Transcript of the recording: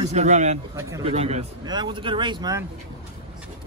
Good run, man. Good run, guys. Yeah, it was a good race, man.